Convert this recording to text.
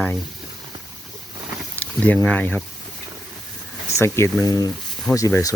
าย เลี้ยงง่ายครับ สังเกตเบิ่ง เฮาสิไป